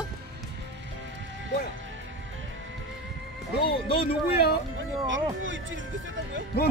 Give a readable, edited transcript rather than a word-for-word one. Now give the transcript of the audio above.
뭐야? 너 누구야? 아니, 망둥어 입질이 그렇게 세다고요? 너.